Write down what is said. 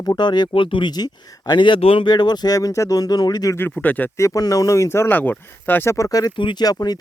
फुटावर एक ओळ तुरीची आणि त्या दोन बेडवर सोयाबीनच्या दोन दोन ओळी 1.5-1.5 फुटाच्या, ते पण 9-9 इंचावर लागवड. तर अशा प्रकारे तुरीची आपण इथं.